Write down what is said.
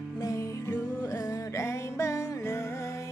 ไม่รู้อะไรบ้างเลย